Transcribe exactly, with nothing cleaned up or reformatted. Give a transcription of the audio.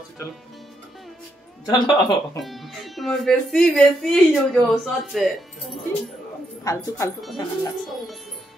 ଚାଲ ଚାଲ। ତୁମେ ବେଶୀ ବେଶୀ ହେଇଯାଉଛ ସତେ, ଫାଲତୁ ଫାଲତୁ କଥା ନା ଲାଗ୍ସ।